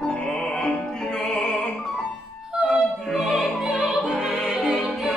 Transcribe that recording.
Andiam, andiam, mio bene, andiam.